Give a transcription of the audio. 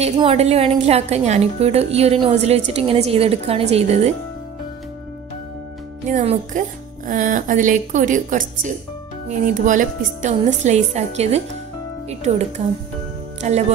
ഏത് മോഡലിൽ വേണമെങ്കിലും ആക്കാം. ഞാനിപ്പോൾ ഇവിടെ ഈ ഒരു നോസിൽ വെച്ചിട്ട് ഇങ്ങനെ ചെയ്തെടുക്കുകയാണ് ചെയ്തത്. ഇനി നമുക്ക് അതിലേക്ക് ഒരു കുറച്ച് ഇങ്ങനെ ഇതുപോലെ പിസ്ത ഒന്ന് സ്ലൈസ് ആക്കിയത് ഇട്ട് കൊടുക്കാം. നല്ലപോലെ.